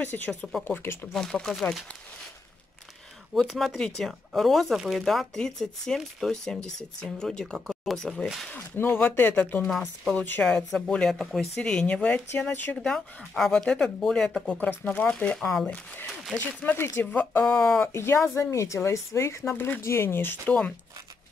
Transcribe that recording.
Сейчас упаковки, чтобы вам показать. Вот смотрите, розовые, да, 37, 177, вроде как розовые. Но вот этот у нас получается более такой сиреневый оттеночек, да, а вот этот более такой красноватый, алый. Значит, смотрите, я заметила из своих наблюдений, что